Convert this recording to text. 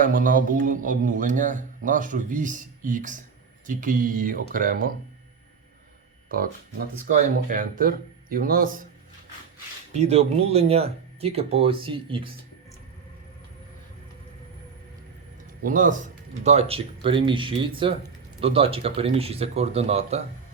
На обнулення нашу вісь X, тільки її окремо. Так, натискаємо Enter, і в нас піде обнулення тільки по осі X. У нас датчик переміщується, до датчика переміщується координата.